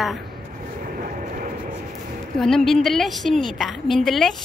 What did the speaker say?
이거는 민들레 씨입니다. 민들레.